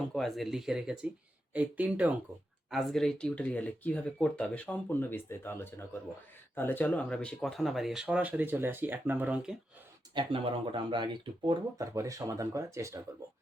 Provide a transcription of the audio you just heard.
অঙ্ক আজকে লিখে রেখেছি। এই তিনটে অঙ্ক আজকের এই টিউটোরিয়ালে কিভাবে করতে হবে সম্পূর্ণ বিস্তারিত আলোচনা করব। তাহলে চলো আমরা বেশি কথা না বাড়িয়ে সরাসরি চলে আসি 1 নম্বর অঙ্কে। 1 নম্বর অঙ্কটা আমরা আগে একটু পড়বো, তারপরে সমাধান করার চেষ্টা করব।